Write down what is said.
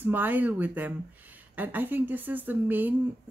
Smile with them. And I think this is the main